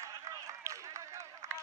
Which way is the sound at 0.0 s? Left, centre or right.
Right.